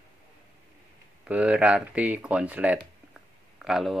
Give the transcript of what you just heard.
Berarti konslet. Kalau